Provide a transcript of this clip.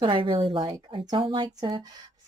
What I really like. I don't like to